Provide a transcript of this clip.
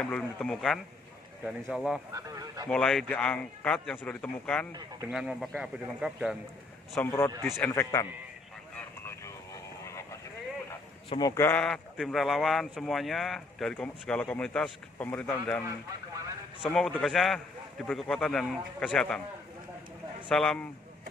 Belum ditemukan dan insya Allah mulai diangkat yang sudah ditemukan dengan memakai APD lengkap dan semprot disinfektan. Semoga tim relawan semuanya dari segala komunitas, pemerintah dan semua petugasnya diberi kekuatan dan kesehatan. Salam.